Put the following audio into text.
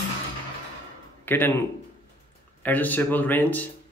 Get an adjustable wrench.